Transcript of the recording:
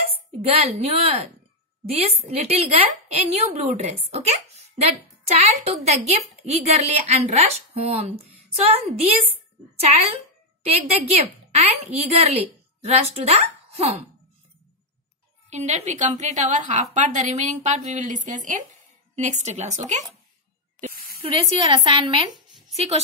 Girl, this little girl a new blue dress. Okay. The child took the gift eagerly and rushed home. So this child take the gift and eagerly rush to the home. In that we complete our half part. The remaining part we will discuss in next class. Okay. Today's your assignment. See question.